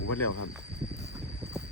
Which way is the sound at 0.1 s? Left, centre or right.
Left.